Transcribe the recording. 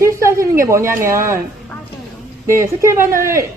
실수하시는 게 뭐냐면, 네, 스킬 바늘.